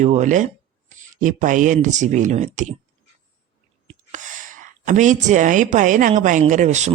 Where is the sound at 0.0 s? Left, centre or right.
Right.